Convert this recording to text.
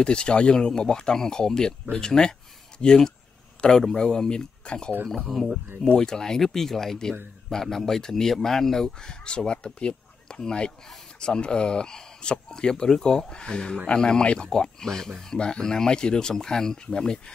ទេសចរយើងលោកមកបោះតង់ខាងក្រោមទៀតដូច្នេះយើងត្រូវតម្រូវឲ្យមានខាងក្រោមនោះមួយកន្លែងឬពីរកន្លែងទៀតបាទដើម្បីធានាបាននៅសុវត្ថិភាពផ្នែកសន្តិសុខភាពឬក៏អនាម័យរបស់គាត់។ បាទ អនាម័យជារឿងសំខាន់សម្រាប់នេះ។